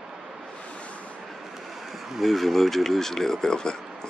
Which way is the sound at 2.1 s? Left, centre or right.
Centre.